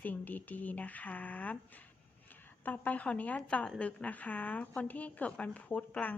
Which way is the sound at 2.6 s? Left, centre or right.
Left.